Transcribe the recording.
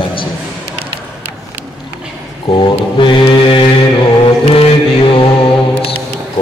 Cordero de Dios.